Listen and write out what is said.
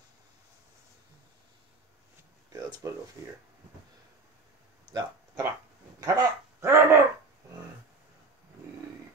Okay, let's put it over here. No, come on. Come on. Come on.